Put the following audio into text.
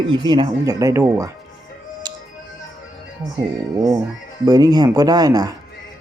Easy นะอุ้ยอยากได้โดอ่ะ โอ้โห เบอร์นิงแฮมก็ได้นะ